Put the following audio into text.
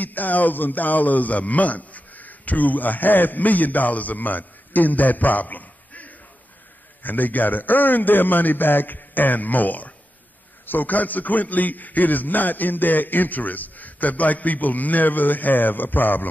$50,000 a month to $500,000 a month in that problem. And they got to earn their money back and more. So consequently, it is not in their interest that black people never have a problem.